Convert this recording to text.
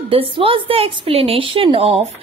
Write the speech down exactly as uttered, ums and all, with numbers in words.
This was the explanation of.